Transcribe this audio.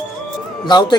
লাউতে।